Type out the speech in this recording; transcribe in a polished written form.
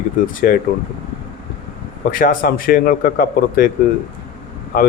തീർച്ചയായിട്ടും ഉണ്ട്. പക്ഷെ ആ സംശയങ്ങൾക്കൊക്കെ അപ്പുറത്തേക്ക് ആ.